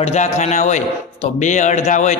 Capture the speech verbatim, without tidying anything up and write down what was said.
અડધા ખાના હોય તો બે અડધા હોય.